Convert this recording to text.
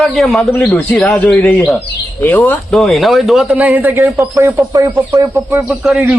કે મારે તો પેલી ડોશી રાહ જોઈ રહી હ. એવું હે? તો એના હોય દોત નહીં તો કે પપ્પા પપ્પા પપ્પા પપ્પા કરી રહ્યું.